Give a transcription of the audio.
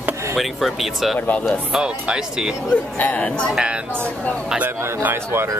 Waiting for a pizza. What about this? Oh, iced tea. And lemon ice water.